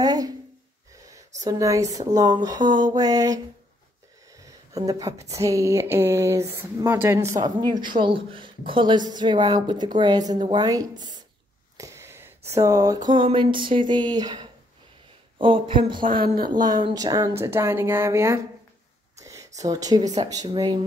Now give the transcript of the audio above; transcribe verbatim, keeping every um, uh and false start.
So nice long hallway, and the property is modern, sort of neutral colours throughout with the greys and the whites. So come into the open plan lounge and a dining area. So two reception rooms.